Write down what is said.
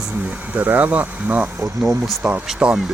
Дерева на одному штамбі.